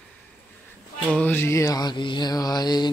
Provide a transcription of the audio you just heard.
और ये आ गई है भाई।